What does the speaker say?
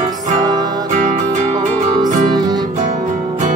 Sana, oh Senhor.